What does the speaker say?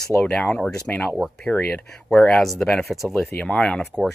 Slow down or just may not work, period. Whereas the benefits of lithium ion, of course,